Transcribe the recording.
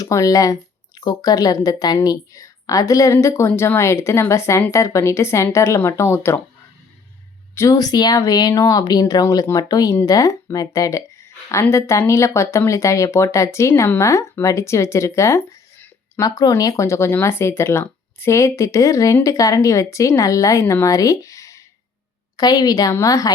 இருக்கும்ல குக்கரில் இருந்த தண்ணி, அதிலேருந்து கொஞ்சமாக எடுத்து நம்ம சென்டர் பண்ணிவிட்டு சென்டரில் மட்டும் ஊற்றுறோம். ஜூஸியாக வேணும் அப்படின்றவங்களுக்கு மட்டும் இந்த மெத்தடு. அந்த தண்ணியில் கொத்தமல்லி தழையை போட்டாச்சு. நம்ம வடித்து வச்சுருக்க மக்ரோனியை கொஞ்சம் கொஞ்சமாக சேர்த்துடலாம். சேர்த்துட்டு 2 கரண்டி வச்சு நல்லா இந்த மாதிரி கைவிடாமல்.